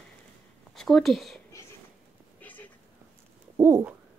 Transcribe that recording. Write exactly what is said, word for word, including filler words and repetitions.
Score this. Ooh.